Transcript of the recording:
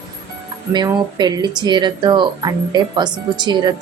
మేము పెళ్లి చీరతో అంటే పసుపు చీరతో.